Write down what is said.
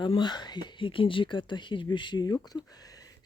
Ama ikinci katta hiçbir şey yoktu.